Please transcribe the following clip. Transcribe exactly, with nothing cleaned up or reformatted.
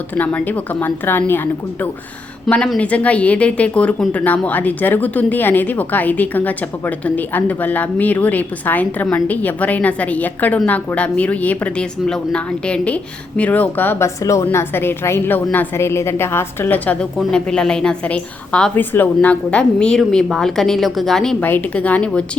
తున్నామండి ఒక మంత్రాన్ని అనుకుంటూ మనం నిజంగా ఏదైతే కోరుకుంటున్నామో అది జరుగుతుంది అనేది ఒక ఐదికంగా చెప్పబడుతుంది. అందువల్ల మీరు రేపు సాయంత్రం అండి ఎవరైనా సరే ఎక్కడున్నా కూడా, మీరు ఏ ప్రదేశంలో ఉన్నా అంటే అండి, మీరు ఒక బస్సులో ఉన్నా సరే, ట్రైన్లో ఉన్నా సరే, లేదంటే హాస్టల్లో చదువుకున్న పిల్లలైనా సరే, ఆఫీస్లో ఉన్నా కూడా మీరు మీ బాల్కనీలోకి కానీ బయటకు కానీ వచ్చి.